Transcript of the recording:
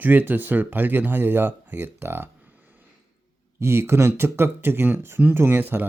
주의 뜻을 발견하여야 하겠다. 2. 그는 즉각적인 순종의 사람.